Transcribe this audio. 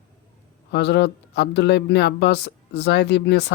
হজরত আবদুল্লাহ ইবনে আব্বাস, জায়েদ ইবনে।